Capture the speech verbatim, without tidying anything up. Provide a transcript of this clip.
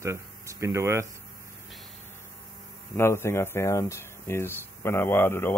The spindle earth. Another thing I found is when I wired it all